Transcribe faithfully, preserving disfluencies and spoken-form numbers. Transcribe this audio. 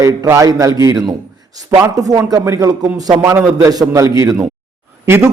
TRAI നൽകിയിരുന്നു. Smart phone കമ്പനികൾക്കും സമാന നിർദ്ദേശം നൽകിയിരുന്നു. ഇത്.